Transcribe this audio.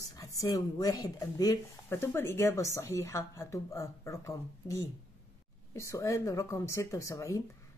هتساوي 1 أمبير، فتبقى الإجابة الصحيحة هتبقى رقم ج. السؤال رقم 76.